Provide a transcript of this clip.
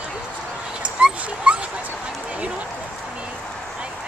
You know what?